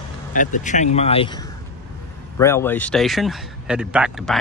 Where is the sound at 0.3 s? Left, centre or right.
Left.